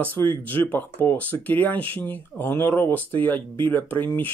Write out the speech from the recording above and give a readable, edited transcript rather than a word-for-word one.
На своїх джипах по Сокирянщині, гонорово стоять біля приміщення.